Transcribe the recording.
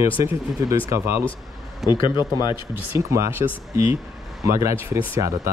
182 cavalos, um câmbio automático de 5 marchas e uma grade diferenciada, tá?